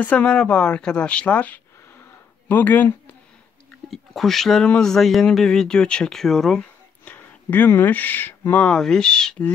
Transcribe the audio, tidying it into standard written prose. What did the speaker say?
Herkese merhaba arkadaşlar. Bugün kuşlarımızla yeni bir video çekiyorum. Gümüş, Maviş,